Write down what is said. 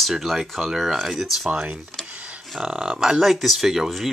Mustard-like color. It's fine. I like this figure. I was really